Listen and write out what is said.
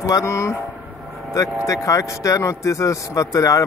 Worden, der Kalkstein, und dieses Material.